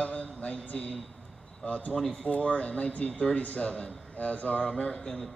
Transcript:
1924, and 1937 as our American